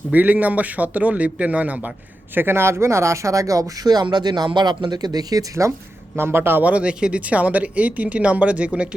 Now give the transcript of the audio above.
Building number 17, লিফটের 9 number, সেখানে আসবেন। আর আসার আগে অবশ্যই আমরা যে নাম্বার আপনাদেরকে দেখিয়েছিলাম, নাম্বারটা আবারও দেখিয়ে দিচ্ছি। আমাদের এই তিনটি নাম্বারে যে কোনো একটি।